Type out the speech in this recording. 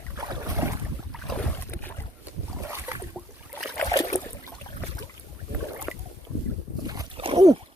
โอ้